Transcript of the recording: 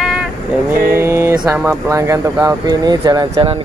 Ini sama pelanggan Toko Alpi ini jalan-jalan.